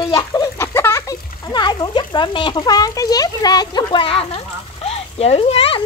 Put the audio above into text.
Vậy? Anh hai cũng giúp đội mèo phan cái dép ra cho qua nữa. Dữ quá anh.